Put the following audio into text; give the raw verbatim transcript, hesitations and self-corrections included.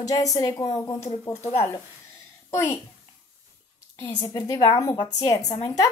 Già essere co- contro il Portogallo. Poi eh, se perdevamo, pazienza, ma intanto.